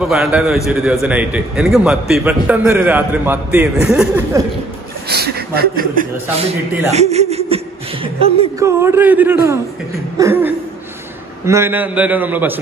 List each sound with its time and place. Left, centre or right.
0.0 s a man's voice: centre
5.1 s a woman's voice: right; by 12.5 s centre